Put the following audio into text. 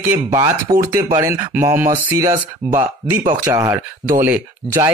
বাদ পড়তে পারেন মোহাম্মদ সিরাজ বা দীপক চাহার। দলে।